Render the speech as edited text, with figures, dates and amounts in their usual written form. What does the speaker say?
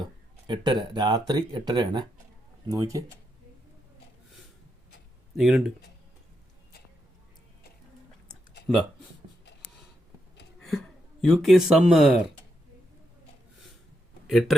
8:30, രാത്രി 8:30 നോക്കി എങ്ങനെയുണ്ട്? എന്താ UK summer 8:30.